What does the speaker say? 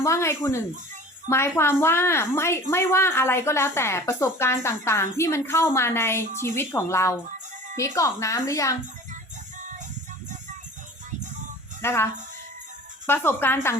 ว่าไงคุณหนึ่ง หมายความว่าไม่ว่าอะไรก็แล้วแต่ประสบการณ์ต่างๆ ที่มันเข้ามาในชีวิตของเราผีกอกน้ำหรือยัง นะคะ ประสบการณ์